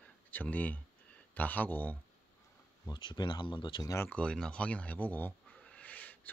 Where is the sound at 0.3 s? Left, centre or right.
Left.